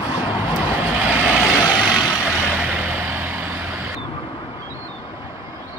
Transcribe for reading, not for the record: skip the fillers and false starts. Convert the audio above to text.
(no speech)